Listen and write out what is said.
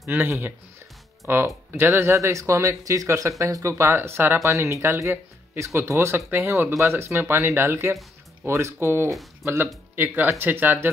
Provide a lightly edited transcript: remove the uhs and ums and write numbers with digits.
नहीं है। और ज़्यादा से ज़्यादा इसको हम एक चीज़ कर सकते हैं, इसको सारा पानी निकाल के इसको धो सकते हैं और दोबारा इसमें पानी डाल के और इसको मतलब एक अच्छे चार्जर।